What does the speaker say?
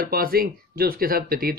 Passing जो उसके साथ प्रतीत।